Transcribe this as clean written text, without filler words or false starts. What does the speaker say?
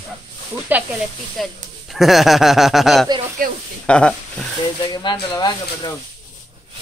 Usted que le pica el... Pero qué usted. Se está quemando la banca, patrón.